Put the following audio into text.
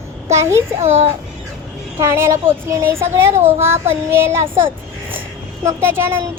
काहीच ठाण्याला पोचली नाही. सगळे रोहा, पनवेल असंच. मग त्याच्यानंतर.